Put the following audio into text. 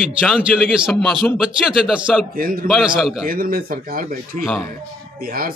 जान चली गई, सब मासूम बच्चे थे, 10 साल 12 साल का। केंद्र में सरकार बैठी है, बिहार।